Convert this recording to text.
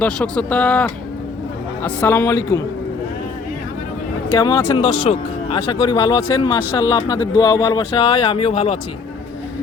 দর্শক শ্রোতা, আসসালামু আলাইকুম। কেমন আছেন দর্শক? আশা করি ভালো আছেন। মাশাআল্লাহ, আপনাদের দোয়া ও ভালোবাসায় আমিও ভালো আছি।